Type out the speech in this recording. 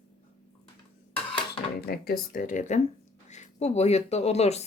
Şöyle gösterelim. Bu boyutta olursa.